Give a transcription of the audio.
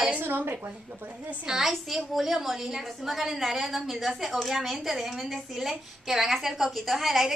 ¿Cuál es su nombre? ¿Cuál lo puedes decir? Ay, sí, Julio Molina. El próximo calendario de 2012, obviamente, déjenme decirles que van a ser Coquitos al Aire.